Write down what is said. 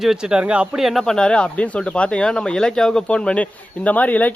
வச்சுட்டாருங்க. அப்படி என்ன பண்ணாரு அப்படின்னு சொல்லிட்டு பாத்தீங்கன்னா, நம்ம இலக்கியாவுக்கு ஃபோன் பண்ணி இந்த மாதிரி இலக்கியா.